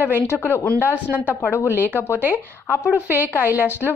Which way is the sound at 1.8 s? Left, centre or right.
Left.